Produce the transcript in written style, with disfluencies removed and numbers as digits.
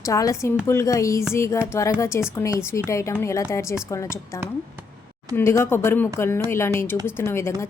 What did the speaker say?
చాలా సింపుల్గా, ఈజీగా, త్వరగా చేసుకునే ఈ స్వీట్ ఐటమ్ని ఎలా తయారు చేసుకోవాలో చెప్తాను. ముందుగా కొబ్బరి ముక్కలను ఇలా నేను చూపిస్తున్న విధంగా.